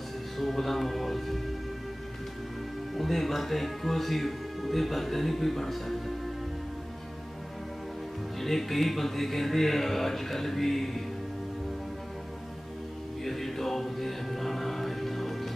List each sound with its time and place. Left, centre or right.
0.4 s music: centre
3.0 s speech: centre
8.4 s speech: centre
13.2 s music: centre